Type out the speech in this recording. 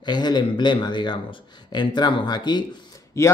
Es el emblema, digamos. Entramos aquí y